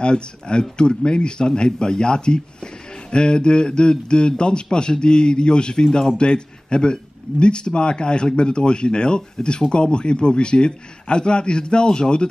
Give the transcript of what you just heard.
Uit Turkmenistan, heet Bayati. De danspassen die Josephine daarop deed, hebben niets te maken eigenlijk met het origineel. Het is volkomen geïmproviseerd. Uiteraard is het wel zo dat